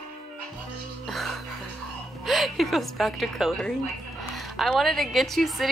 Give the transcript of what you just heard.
He goes back to coloring. I wanted to get you sitting.